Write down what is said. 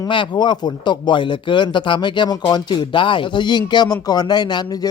มากเพราะว่าฝนตกบ่อยเหลือเกินจะทำให้แก้วมังกรจืดได้แล้วถ้ายิ่งแก้วมังกรได้น้ำเย